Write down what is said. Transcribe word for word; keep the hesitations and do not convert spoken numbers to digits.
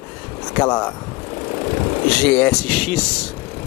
Aquela G S X.